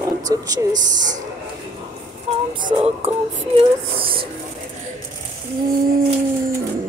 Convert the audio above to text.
What to choose? I'm so confused.